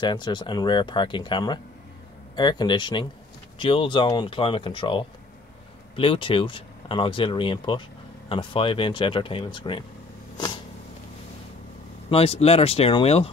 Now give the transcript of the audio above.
Sensors and rear parking camera, air conditioning, dual zone climate control, Bluetooth and auxiliary input, and a 5-inch entertainment screen. Nice leather steering wheel.